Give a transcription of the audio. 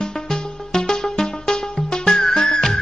(no speech)